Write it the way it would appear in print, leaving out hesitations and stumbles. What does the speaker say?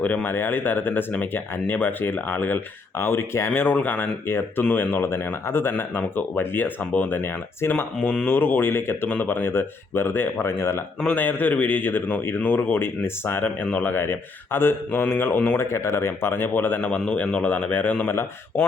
ഒരു മലയാളി താരത്തിന്റെ സിനിമയ്ക്ക് അന്യഭാഷയിൽ ആളുകൾ ആ ഒരു ക്യാമിയോ റോൾ കാണാൻ എത്തുന്നു എന്നുള്ളത് തന്നെയാണ്. അത് തന്നെ നമുക്ക് വലിയ സംഭവം തന്നെയാണ്. സിനിമ 300 കോടിയിലേക്ക് എത്തുമെന്ന് പറഞ്ഞത് വെറുതെ പറഞ്ഞതല്ല. നമ്മൾ നേരത്തെ ഒരു വീഡിയോ ചെയ്തിരുന്നു, 200 കോടി നിസ്സാരം എന്നുള്ള കാര്യം. അത് നിങ്ങൾ ഒന്നും കൂടെ കേട്ടാലറിയാം, പറഞ്ഞ പോലെ തന്നെ വന്നു എന്നുള്ളതാണ്. വേറെ ഒന്നുമല്ല.